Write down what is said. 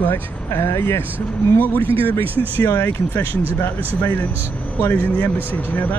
Right, yes. What do you think of the recent CIA confessions about the surveillance while he was in the embassy? Do you know about